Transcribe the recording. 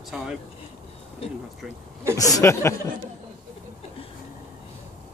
Time. I need another drink.